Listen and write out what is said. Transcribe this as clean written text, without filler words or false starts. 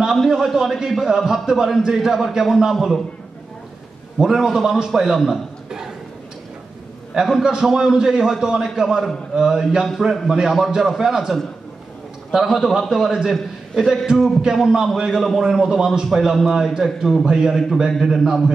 নাম নিয়ে হয়তো অনেকেই ভাবতে পারেন যে এটা আবার কেমন নাম হলো, মনের মতো মানুষ পাইলাম না। এখনকার সময় অনুযায়ী হয়তো অনেক আমার ইয়াং ফ্রেন্ড, মানে আমার যারা ফ্যান আছেন, তারা হয়তো ভাবতে পারে যে এটা একটু কেমন নাম হয়ে গেল, মনের মতো মানুষ পাইলাম না, এটা একটু ভাইয়ার একটু ব্যাকডেটের নাম হয়ে।